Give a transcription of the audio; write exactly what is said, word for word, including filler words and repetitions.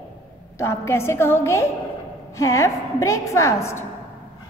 तो आप कैसे कहोगे? Have breakfast.